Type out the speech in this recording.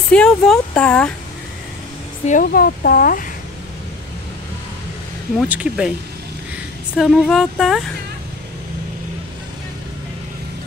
Se eu voltar, muito que bem. Se eu não voltar.